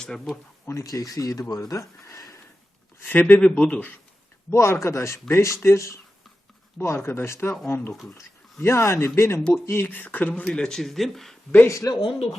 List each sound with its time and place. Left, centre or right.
0.0 s speech: centre
0.7 s speech: left
3.0 s speech: left
4.5 s speech: left; by 11.3 s centre
11.6 s speech: left